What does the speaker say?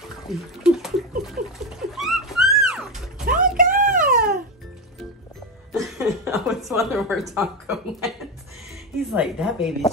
Tonka! I was wondering where Tonka went. He's like, that baby's